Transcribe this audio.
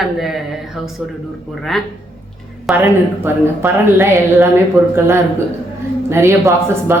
அந்த ஹவுஸோட டூர் போடுறேன். பரண் இருக்குது பாருங்கள். பரனில் எல்லாமே பொருட்கள்லாம் இருக்குது. நிறைய பாக்ஸஸ்.